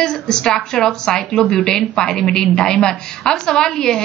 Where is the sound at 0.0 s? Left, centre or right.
Centre.